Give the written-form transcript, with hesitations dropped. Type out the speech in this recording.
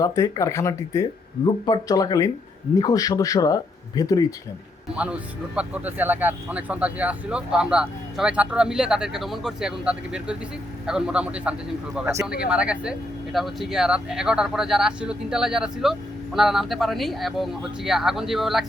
রাতে কারখানাটিতে লুটপাট চলাকালীন নিখোঁজ সদস্যরা ভেতরেই ছিলেন। মানুষ লুটপাট করতেছে, এলাকার অনেক সন্ত্রাসীরা আসছিল, তো আমরা সবাই ছাত্ররা মিলে তাদেরকে দমন করছি, এখন তাদেরকে বের করে দিছি। এখন মোটামুটি শান্তি শৃঙ্খলভাবে আছে। অনেকে মারা গেছে। এটা হচ্ছে গিয়ে রাত 11টার পরে যারা আসছিল, তিনতলায় যারা ছিল ওনারা নামতে পারেনি এবং হচ্ছে গিয়ে আগুন যেভাবে লাগছে।